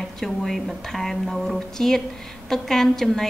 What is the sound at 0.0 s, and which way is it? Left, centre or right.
A woman's voice, centre.